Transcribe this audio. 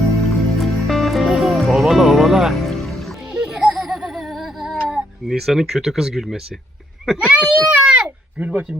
Ovala ovala. Nisa'nın kötü kız gülmesi. Hayır. Gül bakayım.